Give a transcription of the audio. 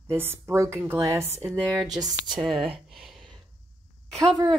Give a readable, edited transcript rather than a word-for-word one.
this broken glass in there just to cover a